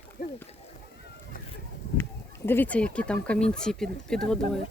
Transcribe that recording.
Дивіться, які там камінці під водою.